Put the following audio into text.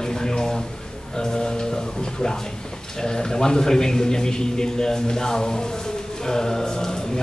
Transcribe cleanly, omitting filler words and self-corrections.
Patrimonio culturale. Da quando frequento gli amici del Nodao mi